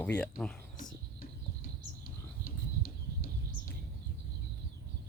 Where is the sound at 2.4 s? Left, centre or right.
Left.